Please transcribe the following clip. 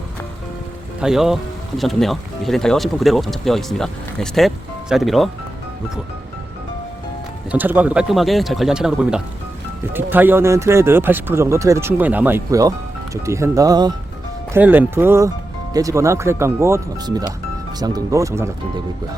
타이어 컨디션 좋네요. 미쉐린 타이어 신품 그대로 장착되어 있습니다. 네, 스텝, 사이드미러, 루프. 네, 전차주가 그래도 깔끔하게 잘 관리한 차량으로 보입니다. 네, 뒷타이어는 트레드 80% 정도 트레드 충분히 남아 있고요. 저 뒤 휀다, 테일 램프 깨지거나 크랙 간 곳 없습니다. 비상등도 정상 작동되고 있고요.